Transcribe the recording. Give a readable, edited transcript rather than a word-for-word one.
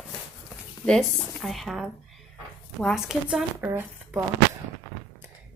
This, I have Last Kids on Earth book.